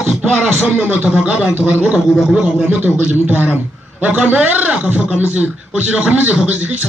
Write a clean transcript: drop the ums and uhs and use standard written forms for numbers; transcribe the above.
Kutwara somo motoka g'abantu karuga okagura kuba okagura motoka okagimutwaramu. Okamworora akafa okamuziika. Okira kumuziika okaziika.